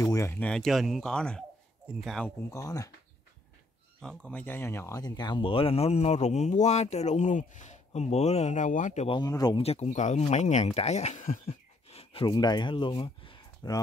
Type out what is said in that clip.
Vui rồi nè, ở trên cũng có nè, trên cao cũng có nè. Đó, có mấy trái nhỏ nhỏ trên cao. Hôm bữa là nó rụng quá trời rụng luôn. Hôm bữa là ra quá trời bông, nó rụng chắc cũng cỡ mấy ngàn trái á. Rụng đầy hết luôn á. Rồi.